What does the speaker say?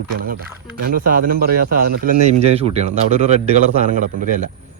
ചെയ്യണം കേട്ടോ. ഞാനൊരു സാധനം പറയാം, ആ സാധനത്തിൽ തന്നെ എയിം ചെയ്യാൻ ഷൂട്ട് ചെയ്യണം. അവിടെ ഒരു റെഡ് കളർ സാധനം കിടപ്പുണ്ട്, ഒരു ഇല.